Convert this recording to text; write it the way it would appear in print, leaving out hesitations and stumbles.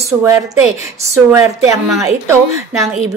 Swerte. Swerte ang mga ito na ang ibig